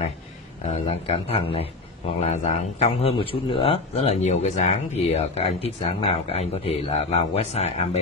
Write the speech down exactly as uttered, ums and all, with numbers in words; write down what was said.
Này, à, dáng cán thẳng này, hoặc là dáng cong hơn một chút nữa, rất là nhiều cái dáng. Thì các anh thích dáng nào các anh có thể là vào website.